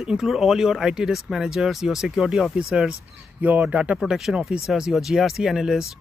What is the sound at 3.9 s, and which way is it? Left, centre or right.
Speech, centre.